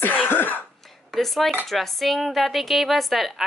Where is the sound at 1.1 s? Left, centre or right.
Centre.